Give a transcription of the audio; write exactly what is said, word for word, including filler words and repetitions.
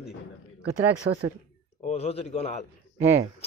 कतराक सोचरी? ओ सोचरी कोन हाल। है।